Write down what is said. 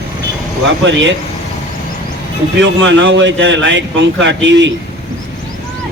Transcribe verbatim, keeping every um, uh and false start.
વાપરીએ. ઉપયોગમાં ન હોય ત્યારે લાઇટ, પંખા, ટીવી.